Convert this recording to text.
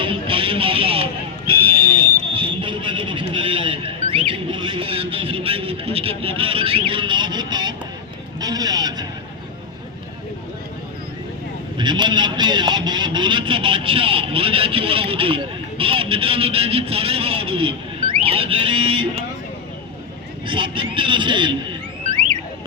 पाळी मारला तर 100 रुपयाचं बक्षीस झालेलं आहे. सचिन कोर्लेकर यांचा सुद्धा एक उत्कृष्ट कोपरा रक्षक म्हणून नाव होता. बघूया आज. हेमंत नापते हा बोनसचा बादशाह म्हणून ज्याची ओळख होती. बघा मित्रांनो, त्यांची चढाई बघा तुम्ही. आज जरी सातत्य नसेल.